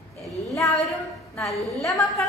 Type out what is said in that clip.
എല്ലാവരും നല്ല മക്കളാ.